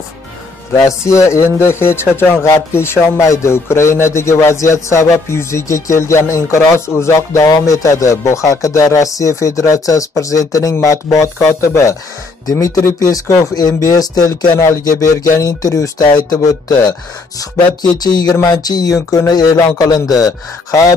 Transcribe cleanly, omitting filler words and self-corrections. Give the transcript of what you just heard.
Rossiya endi hech qachon G'arbga ishonmaydi. Ukrainadagi vaziyat sabab yuzaga kelgan inqiroz uzoq davom etadi. Bu haqida Rossiya Federatsiyasi prezidentining matbuot kotibi Dmitriy Peskov MBS telekanaliga bergan intervyusida aytib o'tdi. Suhbat kecha 20-iyun kuni e'lon qilindi. Ha.